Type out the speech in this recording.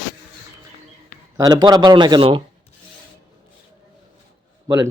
তাহলে পড়া পারো না কেন বলেন?